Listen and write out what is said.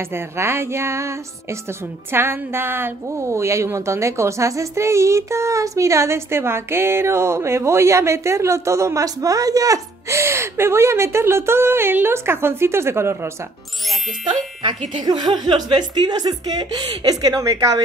De rayas, esto es un chándal, uy, hay un montón de cosas, estrellitas, mirad este vaquero, me voy a meterlo todo más mallas, me voy a meterlo todo en los cajoncitos de color rosa. Aquí estoy, aquí tengo los vestidos, es que no me cabe.